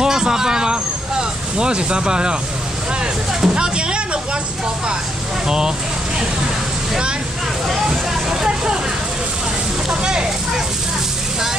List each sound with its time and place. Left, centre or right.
0.0 s vehicle: centre
3.4 s speech: right
7.6 s vehicle: centre